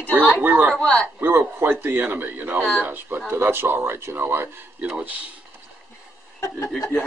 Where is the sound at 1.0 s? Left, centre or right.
Right.